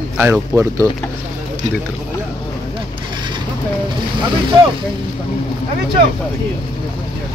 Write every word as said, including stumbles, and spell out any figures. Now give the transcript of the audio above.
Aeropuerto de Trujillo.